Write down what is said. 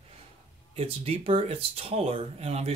It's deeper, it's taller, and obviously